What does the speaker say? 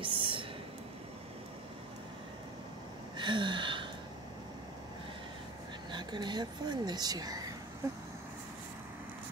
I'm not going to have fun this year.